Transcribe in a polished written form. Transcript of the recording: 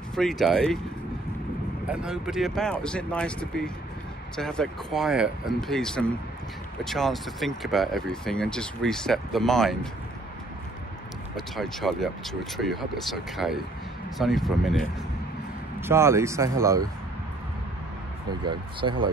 Free day and nobody about. Isn't it nice to have that quiet and peace and a chance to think about everything and just reset the mind? I tied Charlie up to a tree. I hope that's okay. It's only for a minute. Charlie, say hello. There you go. Say hello.